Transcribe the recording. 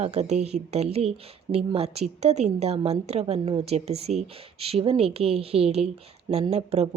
ಆಗದೇ ಇದ್ದಲ್ಲಿ ನಿಮ್ಮ ಚಿತ್ತದಿಂದ ಮಂತ್ರವನ್ನು ಜಪಿಸಿ ಶಿವನಿಗೆ ಹೇಳಿ, ನನ್ನ ಪ್ರಭು.